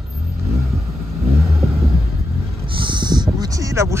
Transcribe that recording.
Outil, la bouche.